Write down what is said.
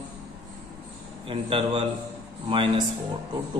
Interval -4 to 2.